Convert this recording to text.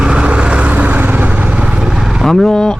আমিও।